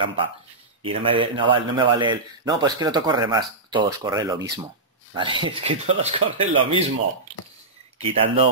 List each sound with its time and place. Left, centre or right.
0.0 s a man's voice: centre
8.0 s speech: centre